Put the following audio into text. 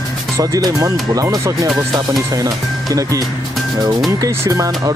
सजिलै मन भुलाउन सक्ने अवस्था पनि छैन, किनकि उनकै श्रीमान।